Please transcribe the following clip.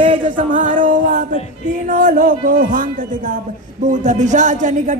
तेज समारो आप, तीनों लोको हांकत काप, भूत पिशाच निकट।